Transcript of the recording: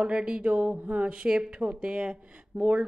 Already जो shaped होते हैं, मोल्ड।